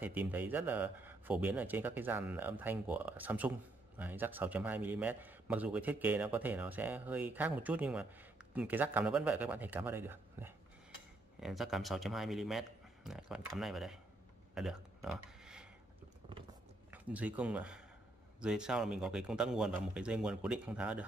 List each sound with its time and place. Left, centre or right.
0.0 s a man's voice: centre
14.5 s a sound: centre
16.9 s a man's voice: centre